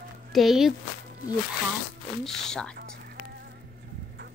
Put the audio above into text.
There you have been shot.